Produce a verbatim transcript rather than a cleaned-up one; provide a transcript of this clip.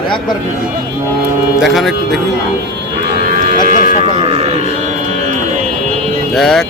একবার। দেখান একটু দেখি। একবার সাতান্ন। এক।